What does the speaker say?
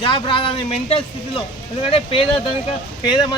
Job రాదనే mental స్థితిలో, ఎందుకంటే పేద ధనిక పేద.